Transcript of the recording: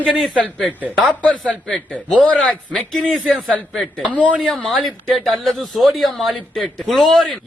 Manganese sulphate, copper sulphate, borax, magnesium sulphate, ammonium molybdate அல்லது sodium molybdate, chlorine.